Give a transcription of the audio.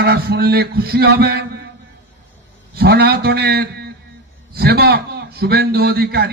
শুনলে খুশি হবেন, সনাতনের সেবক শুভেন্দু অধিকারী।